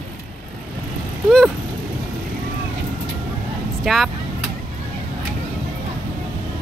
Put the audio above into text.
Woo. Stop.